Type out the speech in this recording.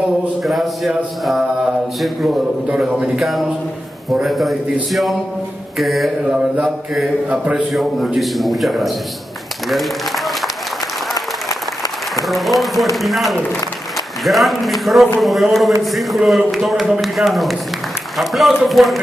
Todos, gracias al Círculo de Locutores Dominicanos por esta distinción que la verdad que aprecio muchísimo. Muchas gracias. Miguel. Rodolfo Espinal, gran micrófono de oro del Círculo de Locutores Dominicanos. Aplauso fuerte.